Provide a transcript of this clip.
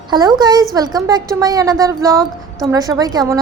Hello guys, welcome back to my another vlog. তোমরা সবাই কেমন?